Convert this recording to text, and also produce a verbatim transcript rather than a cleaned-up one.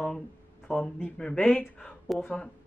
Van niet meer weet. Of dan